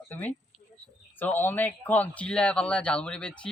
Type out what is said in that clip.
তুমি? তো অনেকক্ষণ চিল্লায় পাল্লায় ঝালমুড়ি বেচছি।